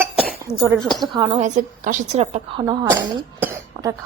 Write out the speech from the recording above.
জ্বরের ওষুধটা খাওয়ানো হয়েছে, কাশির সিরাপটা খাওয়ানো হয়নি, ওটা।